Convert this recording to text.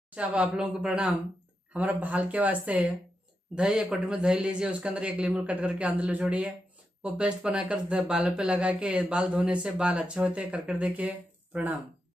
अब आप लोगों को प्रणाम। हमारा बाल के वास्ते दही, एक कटोरी में दही लीजिए, उसके अंदर एक नींबू कट करके अंदर छोड़िए, वो पेस्ट बनाकर बालों पे लगा के बाल धोने से बाल अच्छे होते हैं। कर कर देखिए। प्रणाम।